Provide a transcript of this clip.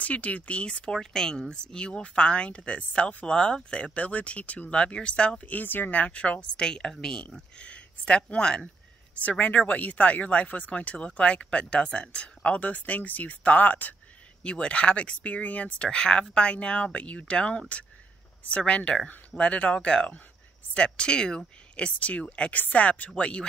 You do these four things, you will find that self-love, the ability to love yourself, is your natural state of being. Step 1, surrender what you thought your life was going to look like, but doesn't. All those things you thought you would have experienced or have by now, but you don't. Surrender. Let it all go. Step 2 is to accept what you